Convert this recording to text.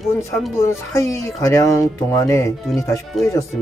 3분 사이 가량 동안에 눈이 다시 뿌얘졌습니다.